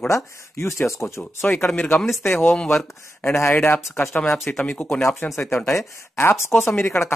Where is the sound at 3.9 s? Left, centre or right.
Left.